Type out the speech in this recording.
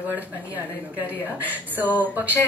ഒരുപാട് ഫണിയാണ്, എനിക്കറിയാം. സോ പക്ഷേ.